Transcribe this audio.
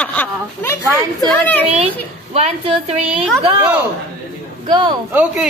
1, 2, 3. 1, 2, 3, go! Go! Go! Okay.